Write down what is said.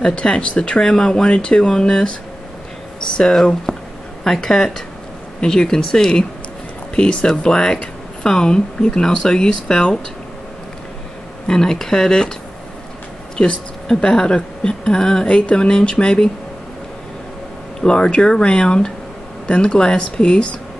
Attach the trim I wanted to on this. So I cut, as you can see, piece of black foam. You can also use felt. And I cut it just about a eighth of an inch maybe larger around than the glass piece.